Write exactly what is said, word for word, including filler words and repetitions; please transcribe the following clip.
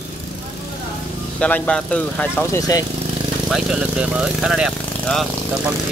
Xe lanh ba tư hai mươi sáu xê xê, máy trợ lực đời mới khá là đẹp. Đó, cho con.